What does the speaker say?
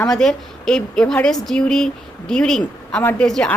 আমাদের এই Everest during আমাদের যে।